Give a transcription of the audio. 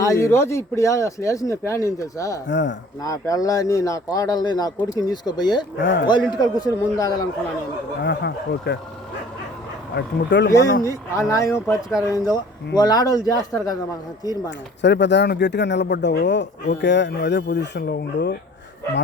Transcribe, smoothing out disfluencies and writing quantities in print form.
ఈ రోజు ఇప్పుడు అసలు వేసిన ప్లాన్ ఏం తెలుసా? నా పిల్లని, నా కోడల్ని, నా కొడుకుని తీసుకుపోయి వాళ్ళ ఇంటికాడ కూర్చొని ముందు తాగాలనుకున్నాను నేను ఇప్పుడు. ఓకే. అటు ముట్టోళ్ళు ఏంది ఆ న్యాయం పరిష్కారం ఏందో వాళ్ళ ఆడవాళ్ళు చేస్తారు కదా మనకు తీర్మానం. సరే పెద్ద, నువ్వు గట్టిగా నిలబడ్డావు, ఓకే, నువ్వు అదే పొజిషన్లో ఉండు.